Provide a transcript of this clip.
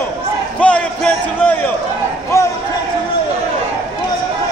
Fire Pantaleo! Fire Pantaleo!